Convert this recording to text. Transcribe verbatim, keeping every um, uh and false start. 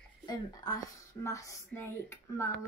Um, my snake, my.